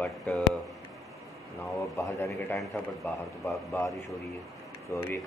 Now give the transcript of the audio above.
But now अब बाहर जाने का टाइम था, बट बाहर तो बारिश हो रही है। तो अभी।